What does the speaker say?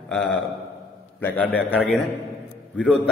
ප්ලකාඩ් එකක් අරගෙන විරෝධ.